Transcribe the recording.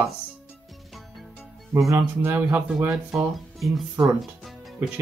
Moving on from there, we have the word for in front, which